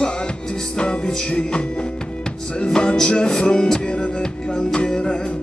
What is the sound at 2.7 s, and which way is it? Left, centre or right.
Music, centre.